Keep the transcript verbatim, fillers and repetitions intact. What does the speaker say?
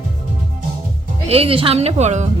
এই যে সামনে পড়ো।